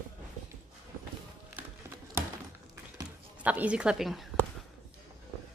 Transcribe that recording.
Stop easy clapping.